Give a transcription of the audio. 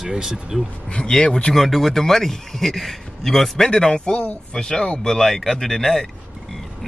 There ain't shit to do. Yeah, what you gonna do with the money? You gonna spend it on food for sure, but like other than that,